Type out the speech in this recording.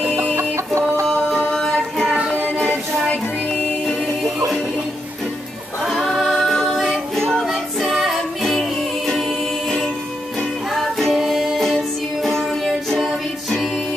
4, cabinet dry green. Oh, if you'll accept me, I'll kiss you on your chubby cheek.